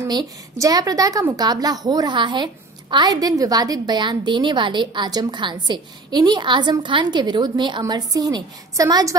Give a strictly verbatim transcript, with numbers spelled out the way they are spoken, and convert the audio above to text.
में जयाप्रदा का मुकाबला हो रहा है आए दिन विवादित बयान देने वाले आजम खान से। इन्हीं आजम खान के विरोध में अमर सिंह ने समाजवादी।